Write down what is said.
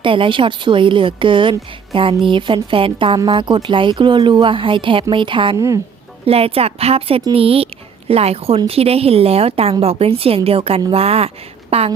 แต่ละช็อตสวยเหลือเกิน งานนี้แฟนๆ ตามมากดไลค์รัวๆให้แทบไม่ทัน และจากภาพเซตนี้ หลายคนที่ได้เห็นแล้วต่างบอกเป็นเสียงเดียวกันว่า ปัง